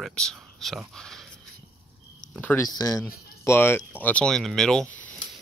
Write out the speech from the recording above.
Rips. So they're pretty thin, but that's only in the middle.